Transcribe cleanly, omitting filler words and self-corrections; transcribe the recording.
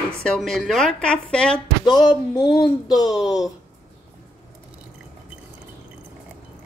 Esse é o melhor café do mundo.